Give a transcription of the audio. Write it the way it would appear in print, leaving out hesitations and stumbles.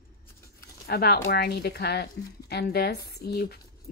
About where I need to cut. And this, you